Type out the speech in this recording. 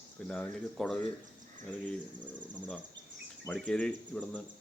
പിന്നെ അല്ലെങ്കിൽ കൊടക് അല്ലെങ്കിൽ നമ്മുടെ മടിക്കേരി ഇവിടുന്ന്.